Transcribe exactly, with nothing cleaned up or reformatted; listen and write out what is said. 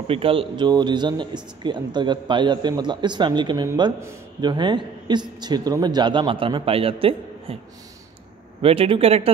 Tropical जो reason है इसके अंतर्गत पाए जाते हैं, मतलब इस फैमिली के मेंबर जो हैं इस क्षेत्रों में ज़्यादा मात्रा में पाए जाते हैं। Vegetative character.